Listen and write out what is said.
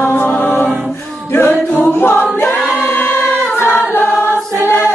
De tout mon être alors.